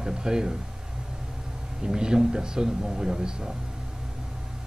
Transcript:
Qu'après, des millions de personnes vont regarder ça.